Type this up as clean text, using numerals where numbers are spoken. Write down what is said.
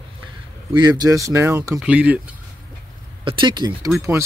We have just now completed a ticking 3.